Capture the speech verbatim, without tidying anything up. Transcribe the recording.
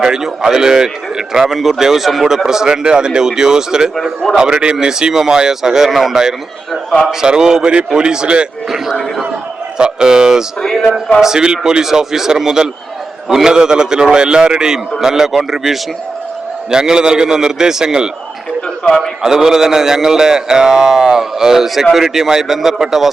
കഴിഞ്ഞു. അതിൽ Travancore Devaswom board president, അതിന്റെ ഉദ്യോഗസ്ഥർ, അവരുടെയും നിസ്സീമമായ സഹകരണം ഉണ്ടായിരുന്നു. സർവോപരി പോലീസിലെ ത- ഏഹ് civil police officer മുതൽ ഉന്നത തലത്തിലുള്ള എല്ലാവരുടെയും നല്ല കോൺട്രിബ്യൂഷൻ, ഞങ്ങൾ നൽകുന്ന നിർദ്ദേശങ്ങൾ, അതുപോലെ തന്നെ ഞങ്ങളുടെ സെക്യൂരിറ്റിയുമായി ബന്ധപ്പെട്ട.